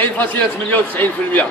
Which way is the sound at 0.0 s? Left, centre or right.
Left.